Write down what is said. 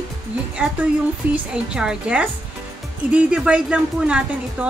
Ito yung fees and charges. I-divide lang po natin ito.